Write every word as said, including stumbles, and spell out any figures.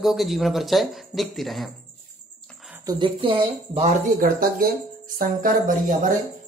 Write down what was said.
के जीवन परिचय देखते रहें। तो देखते हैं भारतीय गणितज्ञ शंकर बरियावर।